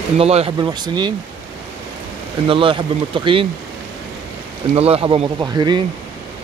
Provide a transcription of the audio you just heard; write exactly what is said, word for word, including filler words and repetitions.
إن الله يحب المحسنين، إن الله يحب المتقين، إن الله يحب المتطهرين.